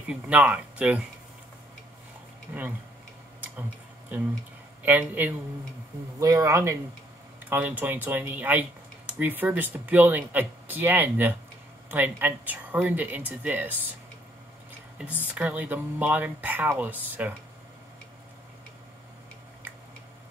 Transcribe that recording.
You've not. And later on in 2020, I refurbished the building again and turned it into this. And this is currently the modern palace.